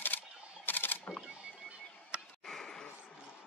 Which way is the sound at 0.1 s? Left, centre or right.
Left.